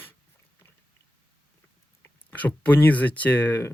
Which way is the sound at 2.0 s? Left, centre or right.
Centre.